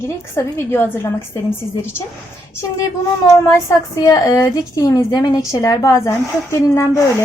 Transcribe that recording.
Kısa bir video hazırlamak istedim sizler için. Şimdi bunu normal saksıya diktiğimizde menekşeler bazen köklerinden böyle